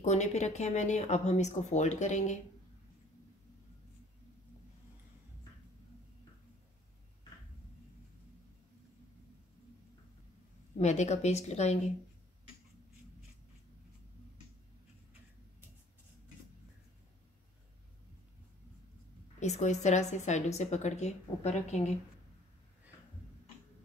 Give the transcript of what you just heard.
कोने पे रखा है मैंने। अब हम इसको फोल्ड करेंगे। मैदे का पेस्ट लगाएंगे। इसको इस तरह से साइडों से पकड़ के ऊपर रखेंगे।